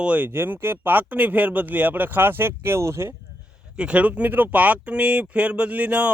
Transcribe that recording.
હોય, જેમ કે પાકની ફેરબદલી. આપણે ખાસ એક કહેવું છે કે ખેડૂત મિત્રો, પાકની ફેરબદલીના.